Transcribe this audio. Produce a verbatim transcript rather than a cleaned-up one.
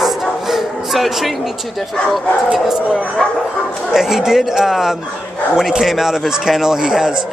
So it shouldn't be too difficult to get this boy on record. He did, um, when he came out of his kennel, he has.